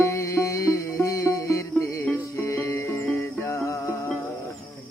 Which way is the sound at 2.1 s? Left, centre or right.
Left.